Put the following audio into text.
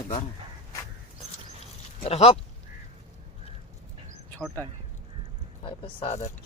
अरे हप. छोटा आहे. काय पण साधा.